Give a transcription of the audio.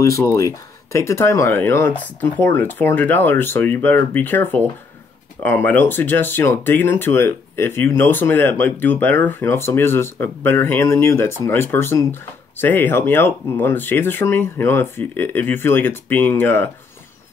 Slowly. Take the time on it. You know, it's important. It's $400, so you better be careful. I don't suggest, you know, digging into it. If you know somebody that might do it better, you know, if somebody has a better hand than you, that's a nice person, say, hey, help me out. Want to shave this for me? You know, if you feel like it's being